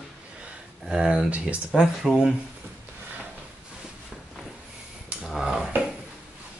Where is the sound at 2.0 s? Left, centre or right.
Centre.